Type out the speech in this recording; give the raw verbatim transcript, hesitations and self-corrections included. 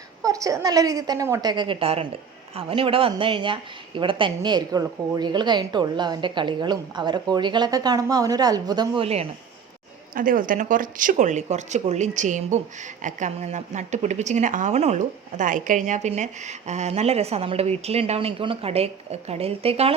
കുറച്ച് നല്ല രീതിയിൽ തന്നെ മുട്ടയൊക്കെ കിട്ടാറുണ്ട്. അവനിവിടെ വന്നു കഴിഞ്ഞാൽ ഇവിടെ തന്നെയായിരിക്കുള്ളൂ. കോഴികൾ കഴിഞ്ഞിട്ടുള്ളൂ അവന്റെ കളികളും. അവരെ കോഴികളൊക്കെ കാണുമ്പോൾ അവനൊരു അത്ഭുതം പോലെയാണ്. അതേപോലെ തന്നെ കുറച്ച് കൊള്ളി കുറച്ച് കൊള്ളിയും ചേമ്പും ഒക്കെ അങ്ങനെ നട്ട് പിടിപ്പിച്ചിങ്ങനെ ആവണുള്ളൂ. അതായിക്കഴിഞ്ഞാൽ പിന്നെ നല്ല രസമാണ്. നമ്മുടെ വീട്ടിലുണ്ടാവണം. എനിക്ക് തോന്നുന്നു കടയിൽ കടയിലത്തേക്കാളും.